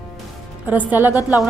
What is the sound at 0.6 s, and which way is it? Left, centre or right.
Speech, right.